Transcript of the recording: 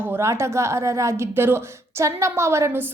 ಹೋರಾಟಗಾರರಾಗಿದ್ದರು. ಚೆನ್ನಮ್ಮ ಅವರನ್ನು.